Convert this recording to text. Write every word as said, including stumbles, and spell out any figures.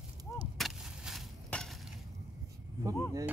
Ừ.